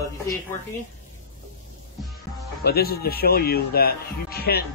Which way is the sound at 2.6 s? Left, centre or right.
Left.